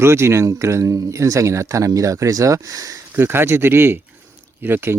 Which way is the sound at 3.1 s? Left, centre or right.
Right.